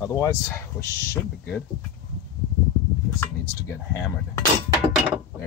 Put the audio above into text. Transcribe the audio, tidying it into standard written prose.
Otherwise, we should be good. Guess it needs to get hammered. There.